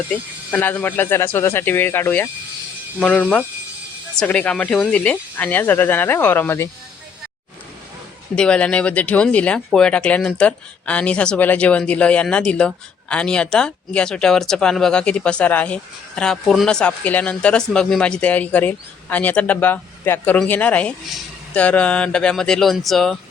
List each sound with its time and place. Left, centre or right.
0.5 s speech: centre
8.4 s speech: centre